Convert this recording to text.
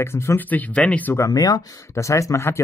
56, wenn nicht sogar mehr. Das heißt, man hat jetzt